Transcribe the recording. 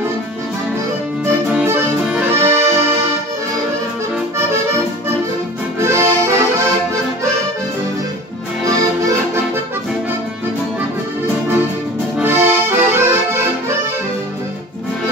(no speech)